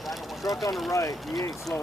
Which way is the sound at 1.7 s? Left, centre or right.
Left.